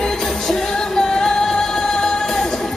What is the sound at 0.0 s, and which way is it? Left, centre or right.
Music, centre.